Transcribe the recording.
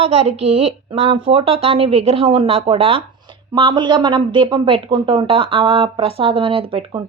గారికి మనం ఫోటో కానీ విగ్రహం ఉన్నా కూడా మామూలుగా మనం దీపం పెట్టుకుంటూ ఉంటాం, ఆ ప్రసాదం అనేది పెట్టుకుంటూ.